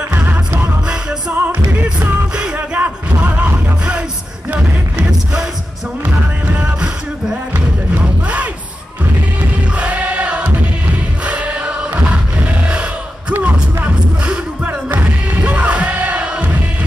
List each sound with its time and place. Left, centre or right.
0.1 s music: right
6.4 s music: centre
9.8 s choir: centre
12.6 s music: centre